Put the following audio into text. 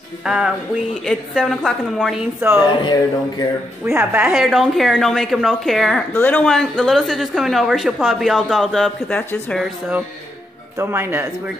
It's 7 o'clock in the morning, so bad hair, don't care. We have bad hair, don't care, no makeup, no care. The little one, the little sister's coming over. She'll probably be all dolled up because that's just her. So don't mind us. We're